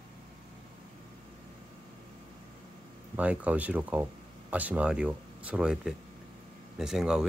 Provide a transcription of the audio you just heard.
前か後ろかを足回りを揃えて、目線が上。